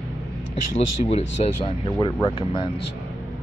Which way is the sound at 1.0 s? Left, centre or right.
Left.